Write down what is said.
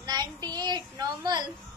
98 normal.